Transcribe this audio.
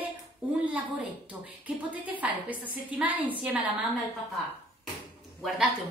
Un lavoretto che potete fare questa settimana insieme alla mamma e al papà. Guardate un